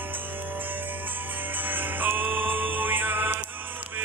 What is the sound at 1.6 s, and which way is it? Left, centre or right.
Music, right.